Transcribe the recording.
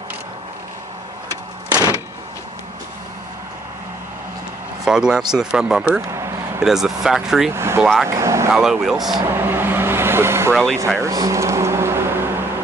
Fog lamps in the front bumper. It has the factory black alloy wheels with Pirelli tires.